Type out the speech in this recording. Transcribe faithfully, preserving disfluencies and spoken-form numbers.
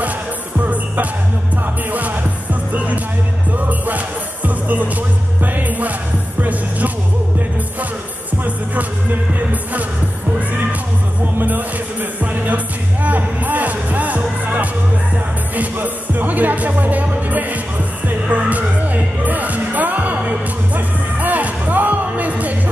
Riders, the first five, them top end riders, Sister United, Thug Riders, Sister LaCroix, Fame Riders, Precious Jewels, Dangerous Curves, Exquisite Curves, them endless curves, Motor City Cruiser, Woman of Excellence, Rider M C, Lady Elegance, Showstopper, Diamond Diva, I'm gonna get out that way there. I'm gonna be ready. Stay burners, Go on. Go on, Mister.